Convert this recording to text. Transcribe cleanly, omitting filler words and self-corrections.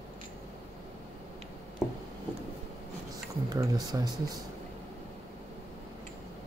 Let's compare the sizes.